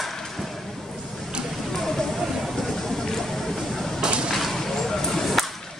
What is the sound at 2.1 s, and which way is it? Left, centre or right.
Vehicle, centre.